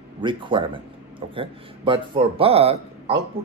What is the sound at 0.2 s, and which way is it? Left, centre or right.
Speech, centre.